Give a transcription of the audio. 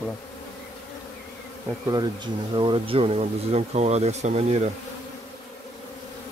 Ecco la regina, avevo ragione quando si sono incavolate in questa maniera.